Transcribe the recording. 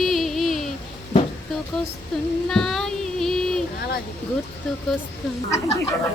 గుర్తుకొస్తున్నాయి, గుర్తుకొస్తున్నాయి.